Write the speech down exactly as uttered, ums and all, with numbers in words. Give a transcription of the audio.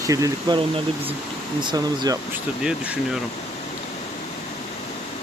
Kirlilik var. Onlar da bizim insanımız yapmıştır diye düşünüyorum.